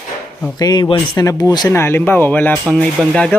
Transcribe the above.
Okay, once na nabuhusan na, halimbawa wala pang ibang gagawin.